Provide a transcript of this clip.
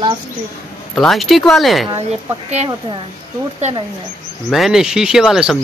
Plastic. Plastic वाले हैं? हाँ, ये पक्के होते हैं, टूटते नहीं हैं। मैंने शीशे वाले समझे।